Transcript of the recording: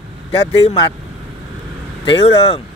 Cho tim mạch, tiểu đường.